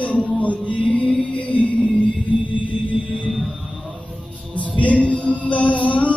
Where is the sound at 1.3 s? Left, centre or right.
Left.